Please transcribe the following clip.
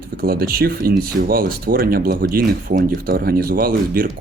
Викладачів ініціювали створення благодійних фондів та організували збір.